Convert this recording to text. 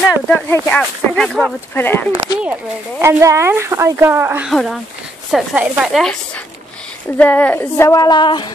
No, don't take it out because I can't bother to put it in. You can see it really. And then I got, hold on, so excited about this. The Zoella.